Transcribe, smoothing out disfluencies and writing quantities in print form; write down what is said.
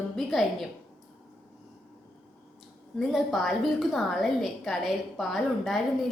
കഴിഞ്ഞു. നിങ്ങൾ പാൽ വിൽക്കുന്ന ആളല്ലേ? കടയിൽ പാലുണ്ടായിരുന്നില്ലേ?